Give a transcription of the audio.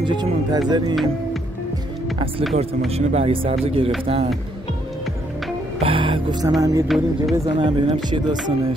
اینجا که منتظریم اصل کارت ماشین برگ سبز گرفتن. بعد گفتم من یه دور اینجا بزنم ببینم چیه داستانش.